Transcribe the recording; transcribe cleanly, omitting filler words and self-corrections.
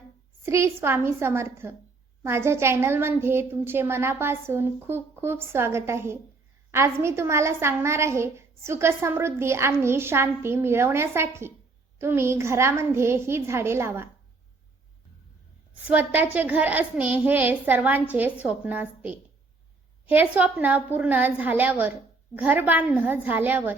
श्री स्वामी समर्थ. माझ्या चॅनलमध्ये तुमचे मनापासून खूप खूप स्वागत आहे. आज मी तुम्हाला सांगणार आहे, सुखसमृद्धी आणि शांती मिळवण्यासाठी तुम्ही घरामध्ये ही झाडे लावा. स्वतःचे घर असणे हे सर्वांचे स्वप्न असते. हे स्वप्न पूर्ण झाल्यावर, घर बांधणं झाल्यावर.